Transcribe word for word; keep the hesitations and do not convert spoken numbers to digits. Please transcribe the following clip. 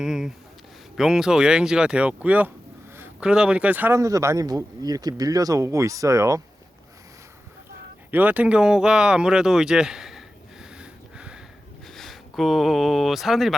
명소 여행지가 되었고요. 그러다 보니까 사람들도 많이 이렇게 밀려서 오고 있어요. 이 같은 경우가 아무래도 이제 그 사람들이.